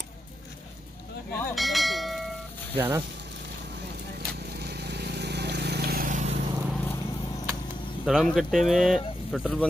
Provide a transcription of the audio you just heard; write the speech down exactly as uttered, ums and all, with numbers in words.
जाना। धड़मकट्टे में पेट्रोल।